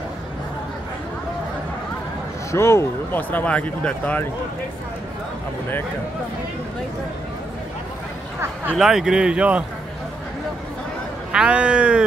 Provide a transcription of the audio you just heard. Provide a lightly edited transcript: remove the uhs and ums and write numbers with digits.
Show! Vou mostrar mais aqui com detalhe a boneca. E lá a igreja, ó. Aê!